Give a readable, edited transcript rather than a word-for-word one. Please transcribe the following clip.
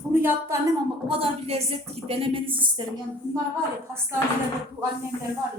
Bunu yaptı annem ama o kadar bir lezzetli ki denemenizi isterim. Yani bunlar var ya pastanelerde bu annemler var ya.